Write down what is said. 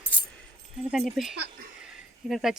అందుకని చెప్పి ఇక్కడికి.